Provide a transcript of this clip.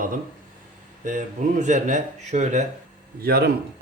Bunun üzerine şöyle yarım